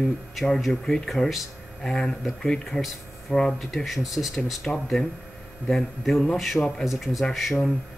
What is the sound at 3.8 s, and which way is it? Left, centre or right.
Speech, centre.